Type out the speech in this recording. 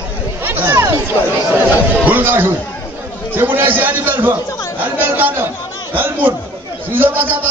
Boule ka joué. C'est mon ici, elle belle femme, elle belle madame, belle monde. Si vous pas.